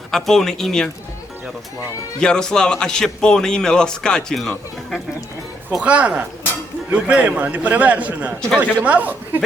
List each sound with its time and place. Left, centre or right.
0.1 s speech: centre
2.2 s a man's voice: centre
5.8 s a man's voice: centre